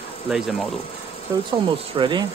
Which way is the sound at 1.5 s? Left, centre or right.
Right.